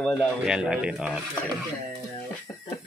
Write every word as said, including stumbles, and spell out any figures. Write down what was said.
Yan natin. Okay.